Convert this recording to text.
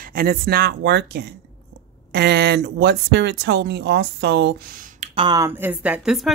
And it's not working. And what Spirit told me also is that this